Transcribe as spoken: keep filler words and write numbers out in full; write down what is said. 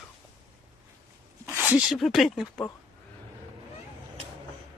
Ще би опять не впав.